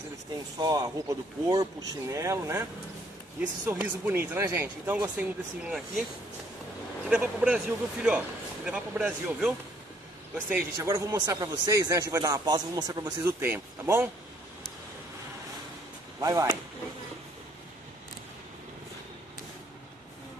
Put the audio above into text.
Eles têm só a roupa do corpo, o chinelo, né? E esse sorriso bonito, né, gente? Então eu gostei muito desse menino aqui. Te levar pro Brasil, viu, filho? Te levar pro Brasil, viu? Gostei, gente. Agora eu vou mostrar pra vocês, né? A gente vai dar uma pausa, vou mostrar pra vocês o tempo, tá bom? Vai, vai.